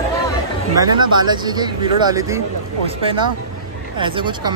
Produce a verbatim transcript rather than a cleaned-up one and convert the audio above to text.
मैंने ना बालाजी की एक वीडियो डाली थी, उस पर ना ऐसे कुछ कम।